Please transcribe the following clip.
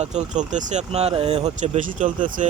চলতেছে আপনার হচ্ছে বেশি চলতেছে।